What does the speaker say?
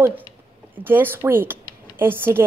This week is to get